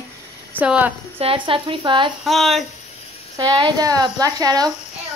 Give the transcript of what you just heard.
So, say hi to Side 25. Hi. Say hi to Black Shadow.